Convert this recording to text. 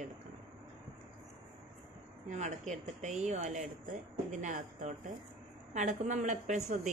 എടുക്കണം. ഇങ്ങനെ മടക്കിയെടുത്തിട്ട് ഈ ഓല എടുത്ത് ഇതിനകത്തോട്ട് മടക്കുമ്പോൾ നമ്മളെപ്പോഴും ശ്രദ്ധിക്കണം.